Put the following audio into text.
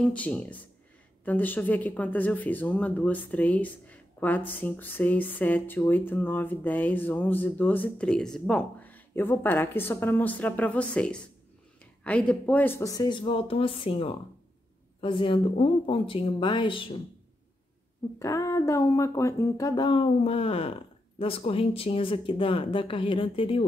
Correntinhas. Então, deixa eu ver aqui quantas eu fiz. 1, 2, 3, 4, 5, 6, 7, 8, 9, 10, 11, 12, 13. Bom, eu vou parar aqui só para mostrar para vocês. Aí, depois, vocês voltam assim, ó, fazendo um pontinho baixo em cada uma das correntinhas aqui da carreira anterior.